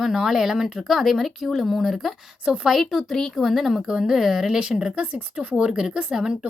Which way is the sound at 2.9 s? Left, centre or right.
Centre.